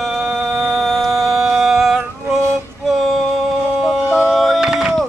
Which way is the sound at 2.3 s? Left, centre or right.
Right.